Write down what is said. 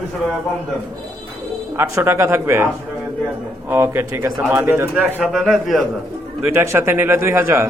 200 টাকা কম দেন। 800 টাকা থাকবে। 800 টাকা দিয়ে দেন। ওকে, ঠিক আছে। মাদিটা একসাথে নেয় 2000। দুইটা একসাথে নিলে 2000।